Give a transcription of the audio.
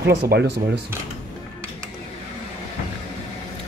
큰일 났어, 말렸어, 말렸어.